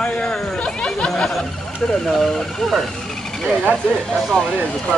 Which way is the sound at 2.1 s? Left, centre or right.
Centre.